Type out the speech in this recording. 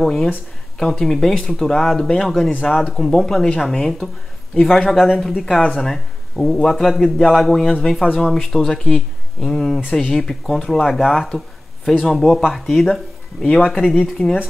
Alagoinhas, que é um time bem estruturado, bem organizado, com bom planejamento e vai jogar dentro de casa, né? O Atlético de Alagoinhas vem fazer um amistoso aqui em Sergipe contra o Lagarto, fez uma boa partida e eu acredito que nessa